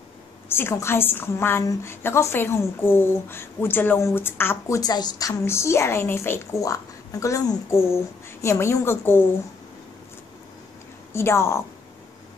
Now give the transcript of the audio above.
สิทธิ์ของใครสิทธิ์ของมัน แล้วก็เฟซของกู กูจะลงกูจะอัพ กูจะทำเหี้ยอะไรในเฟซกูอ่ะ มันก็เรื่องของกู อย่ามายุ่งกับกู อีดอก